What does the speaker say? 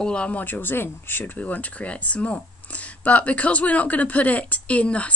All our modules in, should we want to create some more. But because we're not going to put it in the